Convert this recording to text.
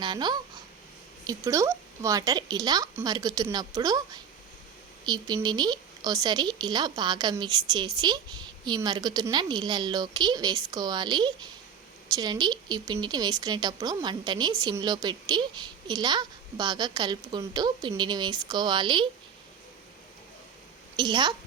ఇప్పుడు వాటర్ ఇలా మరుగుతున్నప్పుడు ఈ పిండిని ఒకసారి ఇలా బాగా మిక్స్ చేసి ఈ మరుగుతున్న నీళ్ళల్లోకి వేసుకోవాలి. చూడండి, ఈ పిండిని వేసుకునేటప్పుడు మంటని సిమ్లో పెట్టి ఇలా బాగా కలుపుకుంటూ పిండిని వేసుకోవాలి. ఇలా.